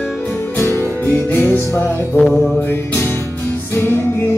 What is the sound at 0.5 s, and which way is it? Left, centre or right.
Music, left.